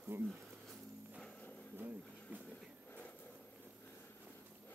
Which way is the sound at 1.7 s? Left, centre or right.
Right.